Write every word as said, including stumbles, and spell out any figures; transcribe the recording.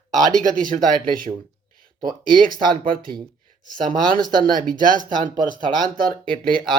આડી ગતિશીલતા એટલે શું? તો એક સ્થાન પરથી સમાન સ્તરના બીજા સ્થાન પર સ્થળાંતર એટલે.